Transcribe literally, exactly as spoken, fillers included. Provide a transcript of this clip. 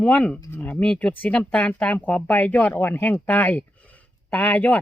ม้วนมีจุดสีน้ำตาลตามขอบใบยอดอ่อนแห้งตาย ตายอด